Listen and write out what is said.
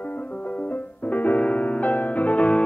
(no speech)